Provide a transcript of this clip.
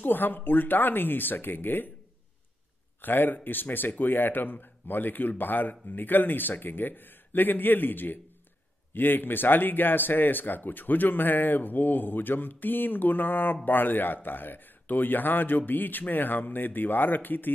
को हम उल्टा नहीं सकेंगे। खैर, इसमें से कोई एटम मॉलिक्यूल बाहर निकल नहीं सकेंगे, लेकिन ये लीजिए, ये एक मिसाली गैस है, इसका कुछ हुजम है, वो हुजम 3 गुना बढ़ जाता है। तो यहां जो बीच में हमने दीवार रखी थी।